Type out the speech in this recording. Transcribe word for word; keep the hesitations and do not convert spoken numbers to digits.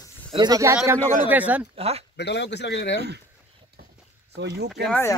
ये देखिए आज के हम लोग का लोकेशन। बेटा लगा कैसे लगे रहे। So you can.